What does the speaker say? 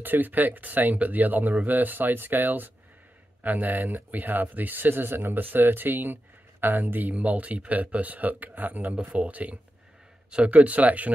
Toothpick, same but the other on the reverse side scales. And then we have the scissors at number 13 and the multi-purpose hook at number 14. So a good selection.